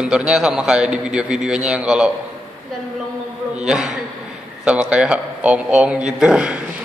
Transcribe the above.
Konturnya sama kayak di video-videonya yang kalau dan belum. Iya, sama kayak om-om gitu.